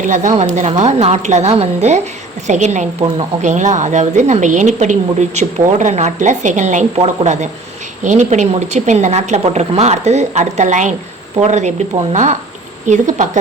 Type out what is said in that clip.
தான் வந்து நம்ம நாட்டில் தான் வந்து செகண்ட் லைன் போடணும். ஓகேங்களா? அதாவது நம்ம ஏணிப்படி முடிச்சு போடுற நாட்டில் செகண்ட் லைன் போடக்கூடாது. ஏணிப்படி முடிச்சு இப்போ இந்த நாட்டில் போட்டிருக்கோமா, அடுத்தது அடுத்த லைன் போடுறது எப்படி போடணும்னா இதுக்கு பக்கத்தில்.